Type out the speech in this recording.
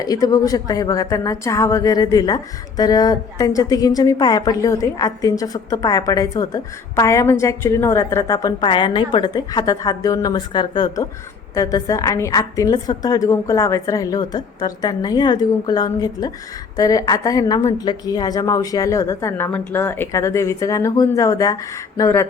इथं बघू शकता, हे बघा, त्यांना चहा वगैरे दिला. तर त्यांच्या तिघींच्या मी पाया पडले होते, आत्तींच्या फक्त पाया पडायचं होतं. पाया म्हणजे ॲक्च्युली नवरात्रात आपण पाया नाही पडत आहे, हातात हात देऊन नमस्कार करतो तर तसं. आणि आत्तींलाच फक्त हळदी कुंकू लावायचं राहिलं होतं, तर त्यांनाही हळदी कुंकू लावून घेतलं. तर आता ह्यांना म्हटलं की ह्या ज्या मावशी आल्या होत्या त्यांना म्हटलं एखादं देवीचं गाणं होऊन जाऊ द्या नवरात्र.